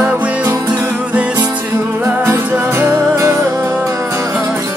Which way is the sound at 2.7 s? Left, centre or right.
Right.